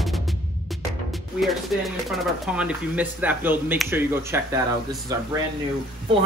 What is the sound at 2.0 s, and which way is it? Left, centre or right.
A woman's voice, centre.